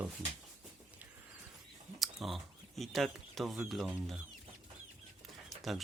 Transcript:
O, i tak to wygląda. Także.